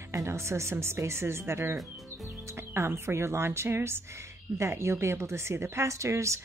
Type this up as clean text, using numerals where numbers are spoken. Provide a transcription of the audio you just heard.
And also some spaces that are for your lawn chairs that you'll be able to see the pastors.